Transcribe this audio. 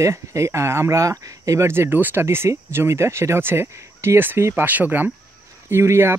আমরা এইবার যে ডোজটা দিছি জমিতে সেটা হচ্ছে টিএসপি 500 গ্রাম, ইউরিয়া।